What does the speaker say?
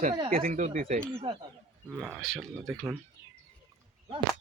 Casing তো দিছে। মাশাআল্লাহ, দেখুন।